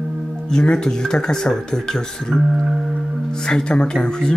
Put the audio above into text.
夢と豊かさを提供する埼玉県富士。